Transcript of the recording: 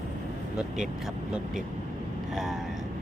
รสเด็ดครับรสเด็ด